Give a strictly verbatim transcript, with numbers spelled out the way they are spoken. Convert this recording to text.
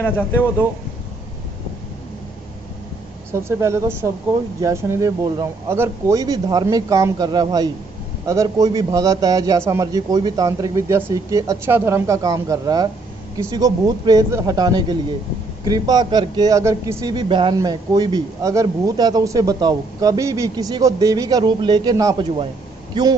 देना चाहते हो वो दो। सबसे पहले तो सबको जय शनिदेव बोल रहा हूँ। अगर कोई भी धार्मिक काम कर रहा है भाई, अगर कोई भी भगत है, जैसा मर्जी कोई भी तांत्रिक विद्या सीख के अच्छा धर्म का काम कर रहा है, किसी को भूत प्रेत हटाने के लिए कृपा करके अगर किसी भी बहन में कोई भी अगर भूत है तो उसे बताओ। कभी भी किसी को देवी का रूप लेके ना पजुआएं। क्यों?